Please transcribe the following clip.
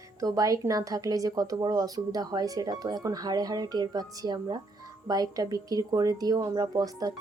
তো বাইক না থাকলে যে কত বড় অসুবিধা হয় সেটা তো এখন হাড়ে হাড়ে টের পাচ্ছি আমরা। বাইকটা বিক্রি করে দিয়েও আমরা পস্তাচ্ছি।